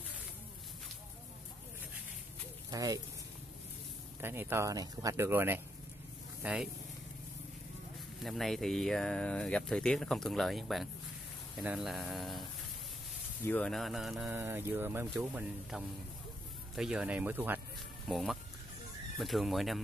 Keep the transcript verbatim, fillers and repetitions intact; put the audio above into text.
Đây, trái này to này, thu hoạch được rồi này. Đấy. Năm nay thì uh, gặp thời tiết nó không thuận lợi nha các bạn, cho nên là dưa nó nó nó dưa mấy ông chú mình trồng tới giờ này mới thu hoạch, muộn mất. Bình thường mỗi năm.